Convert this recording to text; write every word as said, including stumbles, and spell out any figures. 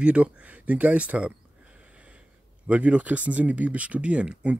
Wir doch den Geist haben. Weil wir doch Christen sind, die Bibel studieren. Und